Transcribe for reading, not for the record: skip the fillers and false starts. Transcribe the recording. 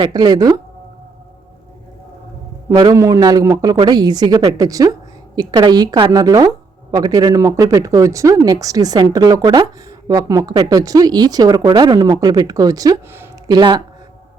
పెట్టలేదు. మరో 3-4 మొక్కలు కూడా ఈజీగా పెట్టచ్చు. ఇక్కడ ఈ కార్నర్లో 1-2 మొక్కలు పెట్టుకోవచ్చు. నెక్స్ట్ ఈ సెంటర్లో కూడా ఒక మొక్క పెట్టవచ్చు. ఈ చివర కూడా 2 మొక్కలు పెట్టుకోవచ్చు. ఇలా.